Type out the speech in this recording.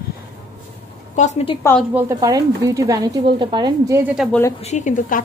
Cosmetic pouch বলতে পারেন, beauty vanity বলতে পারেন, যে যেটা বলে খুশি, কিন্তু।